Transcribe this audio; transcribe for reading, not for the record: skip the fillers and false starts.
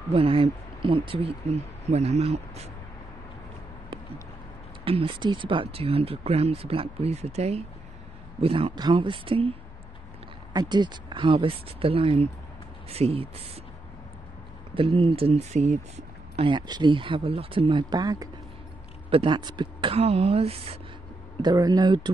When I want to eat them, when I'm out. I must eat about 200 grams of blackberries a day without harvesting. I did harvest the lime seeds, the linden seeds. I actually have a lot in my bag, but that's because there are no